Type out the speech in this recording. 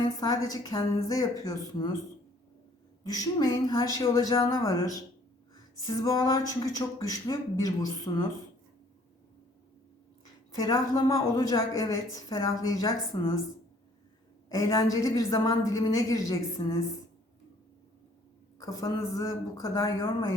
Sadece kendinize yapıyorsunuz. Düşünmeyin, her şey olacağına varır. Siz boğalar çünkü çok güçlü bir burçsunuz. Ferahlama olacak, evet, ferahlayacaksınız. Eğlenceli bir zaman dilimine gireceksiniz. Kafanızı bu kadar yormayın.